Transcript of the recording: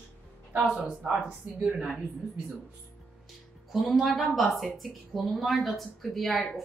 Daha sonrasında artık sizin görünen yüzünüz biz oluruz. Konumlardan bahsettik. Konumlar da tıpkı diğer